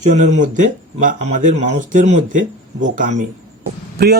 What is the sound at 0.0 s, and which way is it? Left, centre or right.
Speech, right.